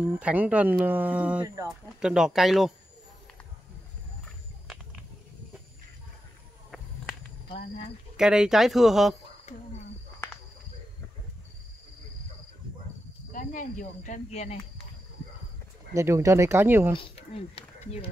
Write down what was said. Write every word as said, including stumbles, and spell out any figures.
Thẳng trên trên đọt, trên đọt cây luôn. Cây đây trái thưa hơn. Có nhà vườn trên kia này. Nhà vườn trên đây có nhiều hơn. Ừ, nhiều.